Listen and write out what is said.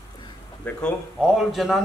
देखो। All Janan.